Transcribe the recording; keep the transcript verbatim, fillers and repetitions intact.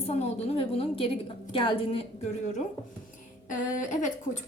İnsan olduğunu ve bunun geri geldiğini görüyorum. Ee, evet Koç.